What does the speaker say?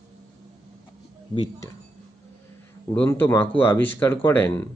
বিটটা। উড়ন্ত মাকু আবিষ্কার করেন।